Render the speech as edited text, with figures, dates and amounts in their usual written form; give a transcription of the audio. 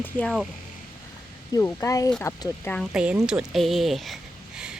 เที่ยว อยู่ใกล้กับจุดกลางเต็นท์จุด A.